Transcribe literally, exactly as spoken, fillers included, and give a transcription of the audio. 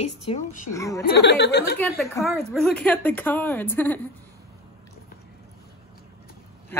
Ace two? Shoot. No, it's okay. We're looking at the cards. We're looking at the cards.